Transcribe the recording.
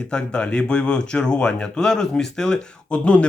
І так далі, і бойового чергування. Туди розмістили одну.